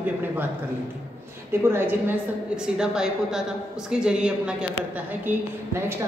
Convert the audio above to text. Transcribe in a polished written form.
भी अपने बात कर ली थी। देखो राइजन में सब एक सीधा पाइप होता था, उसके जरिए अपना क्या करता है कि नेक्स्ट।